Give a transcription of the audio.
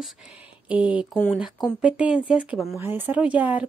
Con unas competencias que vamos a desarrollar.